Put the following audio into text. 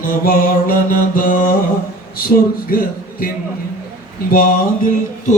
മണവാളനതാ സ്വർഗത്തിൻ വാതിൽ.